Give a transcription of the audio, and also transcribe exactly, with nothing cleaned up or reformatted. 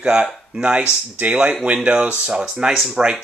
Got nice daylight windows, so it's nice and bright.